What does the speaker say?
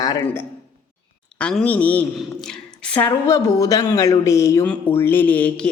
അങ്ങനെ സർവഭൂതങ്ങളുടെയും ഉള്ളിലേക്ക്.